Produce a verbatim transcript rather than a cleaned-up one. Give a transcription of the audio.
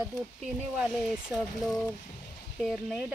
दूध पीने वाले सब लोग, पैर नहीं।